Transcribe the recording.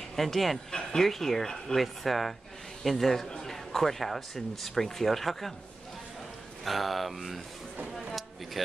And Dan, you're here with in the courthouse in Springfield. How come? Because.